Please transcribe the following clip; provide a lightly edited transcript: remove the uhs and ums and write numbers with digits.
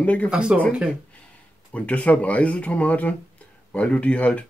Ach so, okay. Und deshalb Reisetomate, weil du die halt.